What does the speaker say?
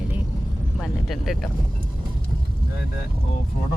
വന്നിട്ടുണ്ട് കേട്ടോ. Off road.